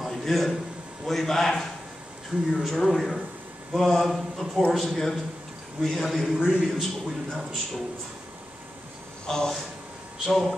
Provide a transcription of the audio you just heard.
I did way back 2 years earlier. But of course, again, we had the ingredients, but we didn't have the stove. So.